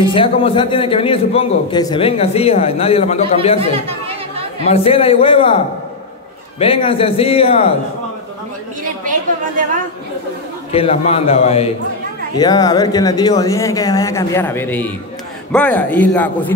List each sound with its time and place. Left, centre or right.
0.0 s a man's voice: centre
4.6 s a man's voice: centre
6.6 s a man's voice: centre
10.7 s a man's voice: centre